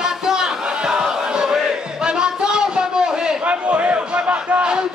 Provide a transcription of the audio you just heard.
Matar! Vai matar ou vai morrer? Vai morrer ou vai matar?